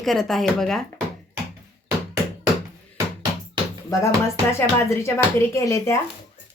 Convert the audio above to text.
करत आहे बघा. बघा, मस्त अशा बाजरीच्या भाकरी केल्या त्या.